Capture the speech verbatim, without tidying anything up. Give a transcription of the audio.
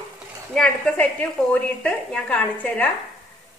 ഇനി അടുത്ത സെറ്റ് കോരിയിട്ട് ഞാൻ കാണിച്ചു തരാം.